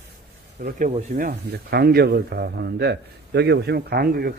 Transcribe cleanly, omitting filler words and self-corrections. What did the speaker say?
이렇게 보시면 이제 간격을 다 하는데, 여기 보시면 간격.